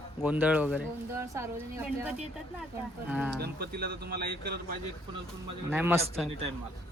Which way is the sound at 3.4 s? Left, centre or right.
Right.